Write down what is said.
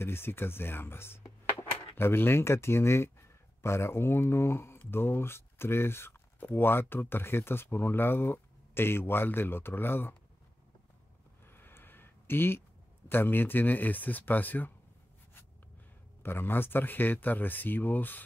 Características de ambas. La Vilenka tiene para 1, 2, 3, 4 tarjetas por un lado e igual del otro lado. Y también tiene este espacio para más tarjetas, recibos.